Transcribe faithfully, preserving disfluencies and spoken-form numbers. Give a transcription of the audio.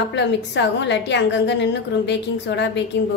மாப்பில் mix ஆகும். இல்லாட்டி அங்கங்கே நின்றுக்குறோம் baking soda baking.